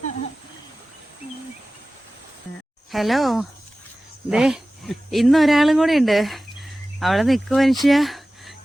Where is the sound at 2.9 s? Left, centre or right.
Centre.